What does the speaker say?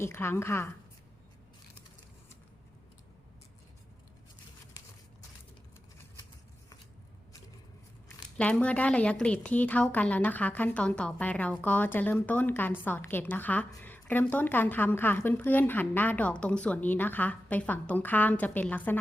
อีกครั้งค่ะ และเมื่อได้ระยะกลีบที่เท่ากันแล้วนะคะ ขั้นตอนต่อไปเราก็จะเริ่มต้นการสอดเก็บนะคะ เริ่มต้นการทำค่ะเพื่อนๆหันหน้าดอกตรงส่วนนี้นะคะ ไปฝั่งตรงข้ามจะเป็นลักษณะ